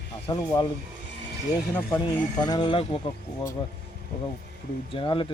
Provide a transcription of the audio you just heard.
అసలు వాళ్ళు చేసిన పని ఈ పనుల్లో ఒక ఒక ఒక ఇప్పుడు జనాలు.